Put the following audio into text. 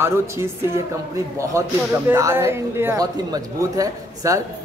चारों चीज से ये कंपनी बहुत ही दमदार है, बहुत ही मजबूत है सर।